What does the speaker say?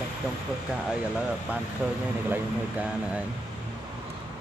ខ្ញុំធ្វើការអីឥឡូវបានឃើញហើយនៅកន្លែងខ្ញុំធ្វើការហ្នឹងឯង។